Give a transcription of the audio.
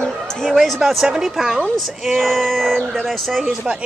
He weighs about 70 pounds, and did I say he's about